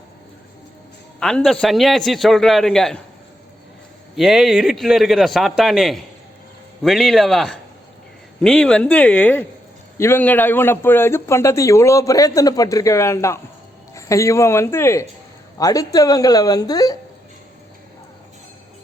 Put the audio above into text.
அந்த சன்னியாசி சொல்கிறாருங்க, ஏ இருட்டில் இருக்கிற சாத்தானே வெளியில் வா, நீ வந்து இவனை இது பண்ணுறது இவ்வளோ பிரயத்தனப்பட்டிருக்க வேண்டாம். இவன் வந்து அடுத்தவங்களை வந்து.